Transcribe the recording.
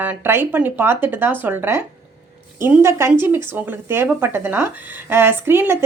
Try பண்ணி பார்த்துட்டு தான் சொல்கிறேன். இந்த கஞ்சி மிக்ஸ் உங்களுக்கு தேவைப்பட்டதுன்னா ஸ்க்ரீனில்.